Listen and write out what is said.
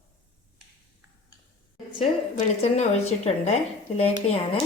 വെളിച്ചെണ്ണ ഒഴിച്ചിട്ടുണ്ട്. ഇതിലേക്ക് ഞാൻ